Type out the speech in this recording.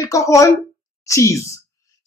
Alcohol, cheese.